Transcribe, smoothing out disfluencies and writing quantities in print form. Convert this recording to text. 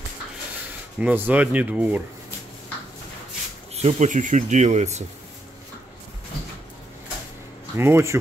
На задний двор. Все по чуть-чуть делается. Ночью.